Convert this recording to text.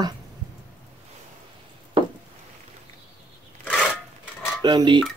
Dan die.